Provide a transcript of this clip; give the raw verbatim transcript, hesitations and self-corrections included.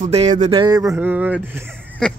Day in the neighborhood.